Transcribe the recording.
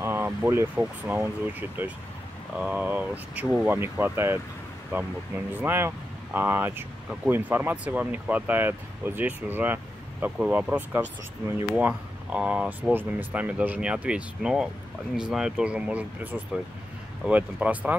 более фокусно он звучит. То есть, чего вам не хватает, там вот, ну не знаю, а какой информации вам не хватает, вот здесь уже такой вопрос, кажется, что на него сложно местами даже не ответить, но, не знаю, тоже может присутствовать в этом пространстве.